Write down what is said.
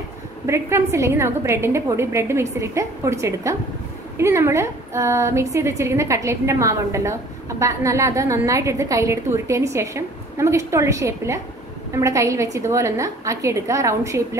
Bread crumbs ഇല്ലെങ്കിൽ നമുക്ക് ബ്രെഡിന്റെ പൊടി ബ്രെഡ് മിക്സിയിലിട്ട് പൊടിച്ചെടുക്കാം. ഇനി നമ്മൾ മിക്സ് ചെയ്ത് വെച്ചിരിക്കുന്ന കട്ട്ലേറ്റിന്റെ മാവുണ്ടല്ലോ, നല്ല അത് നന്നായിട്ടെടുത്ത് കയ്യിലെടുത്ത് ഉരുട്ടിയതിന് ശേഷം നമുക്കിഷ്ടമുള്ള ഷേപ്പിൽ നമ്മുടെ കയ്യിൽ വെച്ച് ഇതുപോലൊന്ന് ആക്കിയെടുക്കുക. റൗണ്ട് ഷേപ്പിലോ.